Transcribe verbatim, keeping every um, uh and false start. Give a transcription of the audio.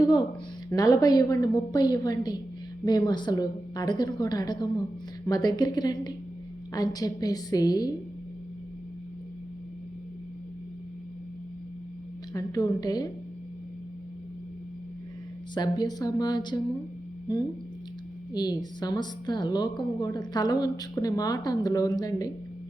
ఇదిగో నలభై ఇవ్వండి, ముప్పై ఇవ్వండి, మేము అసలు అడగను కూడా అడగము, మా దగ్గరికి రండి అని చెప్పేసి అంటూ ఉంటే సభ్య సమాజము, ఈ సమస్త లోకము కూడా తల వంచుకునే మాట అందులో ఉందండి.